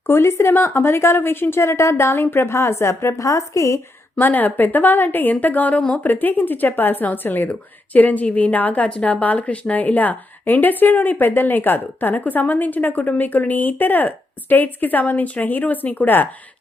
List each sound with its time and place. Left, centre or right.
0.1 s a woman's voice: left
0.5 s a woman's voice: left
4.2 s a woman's voice: left